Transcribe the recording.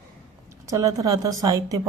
चला तर आता साहित्य.